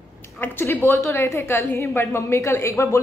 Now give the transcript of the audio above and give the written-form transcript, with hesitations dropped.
Actually बोल तो रहे थे कल ही, बट मम्मी कल एक बार बोली।